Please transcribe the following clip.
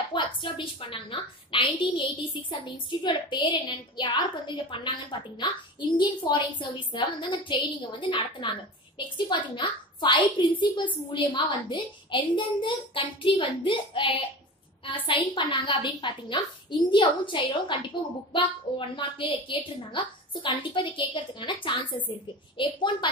எப்போ எஸ்டாப்ளிஷ் பண்ணாங்கன்னா 1986. அந்த இன்ஸ்டிடியூட்டோட பேர் என்னன்னு, யாருக்கு வந்து இதை பண்ணாங்கன்னு பார்த்தீங்கன்னா Indian foreign service தான் வந்து அந்த ட்ரைனிங்கை வந்து நடத்துனாங்க. நெக்ஸ்ட் பார்த்தீங்கன்னா 5 பிரின்சிபல்ஸ் மூலியமா வந்து எந்தெந்த கண்ட்ரி வந்து சைன் பண்ணாங்க அப்படின்னு பார்த்தீங்கன்னா இந்தியாவும் சைனாவும் கண்டிப்பாக உங்க புக் பேக் 1 மார்க்லேயே கேட்டிருந்தாங்க. ஸோ கண்டிப்பாக இதை கேட்கறதுக்கான சான்சஸ் இருக்கு. எப்போன்னு.